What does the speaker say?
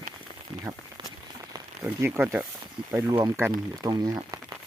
นี่ครับ ตัวนี้ก็จะไปรวมกันอยู่ตรงนี้ครับ